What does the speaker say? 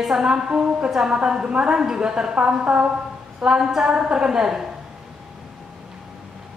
Desa Nampu, Kecamatan Gemarang juga terpantau lancar terkendali.